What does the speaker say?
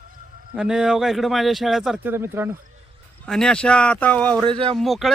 आणि बघा, इकडे माझ्या शेळ्या चरतात मित्रांनो. आणि अशा आता वावरेच्या मोकळ्या.